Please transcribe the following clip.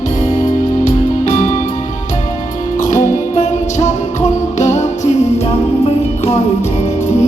คงเป็นฉันคนเดิมที่ยังไม่ค่อยจะดี